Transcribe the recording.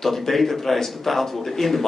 Dat die betere prijzen betaald worden in de